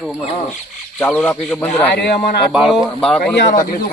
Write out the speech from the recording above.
ચાલુ રાખવી કે બંધ રાખવી? આ રહ્યો એમાં આટલો બાળકોને કોઈ તકલીફ.